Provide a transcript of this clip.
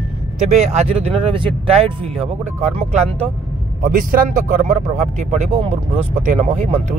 ତେବେ ଆଜିର ଦିନରେ ବେଶୀ ଟାୟାର୍ଡ଼ ଫିଲ୍ ହେବ, ଗୋଟେ କର୍ମକ୍ଳାନ୍ତ ଅବିଶ୍ରାନ୍ତ କର୍ମର ପ୍ରଭାବଟିଏ ପଡ଼ିବ। ଓମ୍ ବୃହସ୍ପତି ନମଃ ଏହି ମନ୍ତ୍ର।